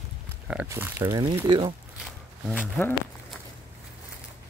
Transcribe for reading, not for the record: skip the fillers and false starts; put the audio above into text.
Chacho, se ve nítido. Ajá.